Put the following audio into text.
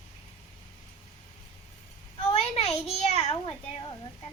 เอาไว้ไหนดีอะเอาหัวใจออกแล้วกัน